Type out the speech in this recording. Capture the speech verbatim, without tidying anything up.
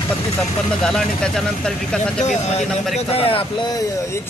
पत्नी संपन्न झाला आणि त्याच्यानंतर विकासाच्या बेसमध्ये नंबर एक नेमकं काय आपलं एक.